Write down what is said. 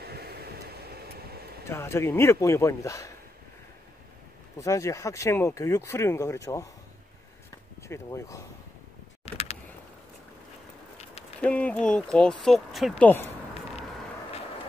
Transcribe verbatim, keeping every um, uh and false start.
자, 저기 미륵봉이 보입니다. 부산시 학생뭐 교육수련인가 그렇죠. 저기도 보이고. 경부고속철도.